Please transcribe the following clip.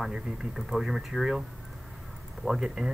On your VP Composure material, plug it in.